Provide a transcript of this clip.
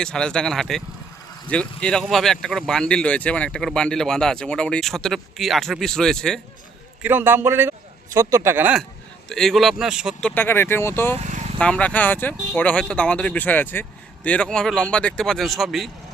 সারাজডাঙ্গার হাটে যে এরকমভাবে একটা করে বান্ডিল রয়েছে, মানে একটা করে বান্ডিলে বাঁধা আছে, মোটামুটি 17 কি 18 পিস রয়েছে। কীরকম দাম বলেন? 70 টাকা না? তো এইগুলো আপনার 70 টাকা রেটের মতো দাম রাখা হয়েছে, পরে হয়তো দামাদারি বিষয় আছে। তো এরকমভাবে লম্বা দেখতে পাচ্ছেন সবই।